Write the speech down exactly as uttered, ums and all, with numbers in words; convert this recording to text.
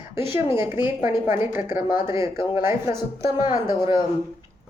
விஷயம் நீங்கள் க்ரியேட் பண்ணி பண்ணிட்டு இருக்கிற மாதிரி இருக்குது. உங்கள் லைஃப்பில் சுத்தமாக அந்த ஒரு.